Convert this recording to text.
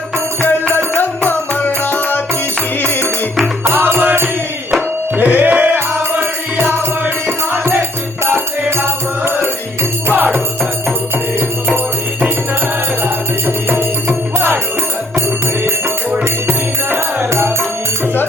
तुटेल जन्म मरणाची शिडी. आवडी हे आवडी आवडी माझे चित्ताचे आवडी, वाढो सद्गुरु प्रेम गोडी दिन राती, वाढो सद्गुरु प्रेम गोडी दिन राती.